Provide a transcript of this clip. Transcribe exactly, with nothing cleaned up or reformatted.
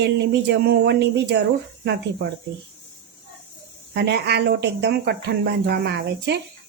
તેલની બી મોવણની બી જરૂર નથી પડતી અને આ લોટ એકદમ કઠણ બાંધવામાં આવે છે.